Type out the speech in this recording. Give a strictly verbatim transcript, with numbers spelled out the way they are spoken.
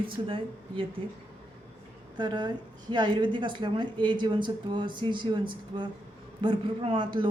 सुद्धा येते. तर ही आयुर्वेदिक असल्यामुळे ए जीवनसत्व, सी जीवनसत्व भरपूर प्रमाणात लो.